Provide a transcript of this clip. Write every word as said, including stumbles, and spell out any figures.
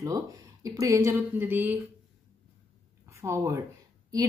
ఇప్పుడు ఏం జరుగుతుంది? ఇది ఫార్వర్డ్ ఈ.